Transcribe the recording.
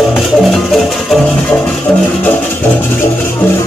(no speech)